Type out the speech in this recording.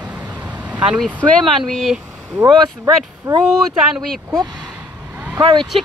And we swim and we roast breadfruit and we cook curry chicken.